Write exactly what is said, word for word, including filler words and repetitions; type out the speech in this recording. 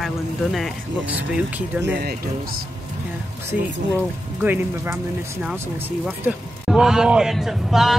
Island, doesn't it? Looks spooky, doesn't it? Yeah, it does. Yeah. See, we're going in with Raminus now, so we'll see you after. One more.